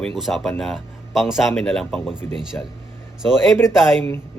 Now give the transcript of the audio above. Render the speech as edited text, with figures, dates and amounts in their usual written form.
Usapan na pang sa amin na lang, pang confidential. So every time